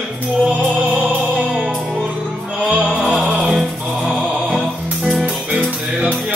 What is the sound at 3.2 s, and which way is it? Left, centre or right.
Music, centre.